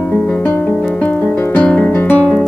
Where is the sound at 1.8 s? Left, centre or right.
Left.